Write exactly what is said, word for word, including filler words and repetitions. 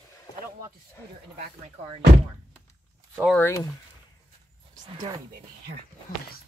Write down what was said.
I don't want the scooter in the back of my car anymore. Sorry. It's dirty, baby. Here, hold this.